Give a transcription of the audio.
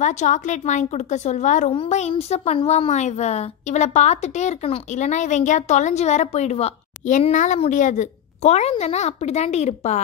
Chocolate வாங்கி கொடுக்க சொல்வா. ரொம்ப இம்சை பண்ணுவாமா இவ. இவளை பார்த்துட்டே இருக்கணும், இல்லைன்னா இவ எங்கேயாவது தொலைஞ்சு வேற போயிடுவா. என்னால முடியாது. குழந்தைன்னா அப்படிதாண்டி இருப்பா.